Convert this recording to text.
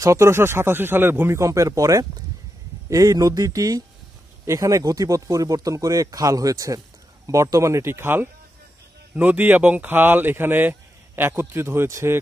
1787 সালের ভূমিকম্পের পরে এই নদীটি এখানে গতিপথ পরিবর্তন করে খাল হয়েছে। বর্তমানে এটি খাল। নদী এবং খাল এখানে একত্রিত হয়েছে।